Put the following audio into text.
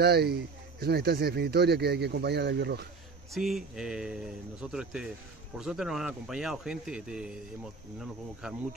Y es una instancia definitoria que hay que acompañar a la Albirroja. Sí, nosotros por suerte nos han acompañado gente, no nos podemos quejar mucho.